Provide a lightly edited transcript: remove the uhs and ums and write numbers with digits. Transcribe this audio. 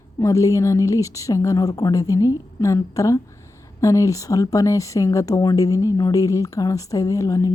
ಮೊದಲಿಗೆ ನಾನಿಲ್ಲಿ ಇಷ್ಟು ಶೇಂಗಾನ ಹುರ್ಕೊಂಡಿದ್ದೀನಿ. ನಂತರ ನಾನಿಲ್ಲಿ ಸ್ವಲ್ಪನೇ ಶೇಂಗಾ ತೊಗೊಂಡಿದ್ದೀನಿ. ನೋಡಿ, ಇಲ್ಲಿ ಕಾಣಿಸ್ತಾ ಇದೆ ಅಲ್ವಾ ನಿಮಗೆ?